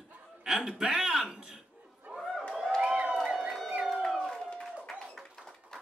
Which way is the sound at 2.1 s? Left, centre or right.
Right.